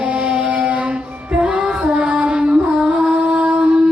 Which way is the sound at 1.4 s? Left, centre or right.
Right.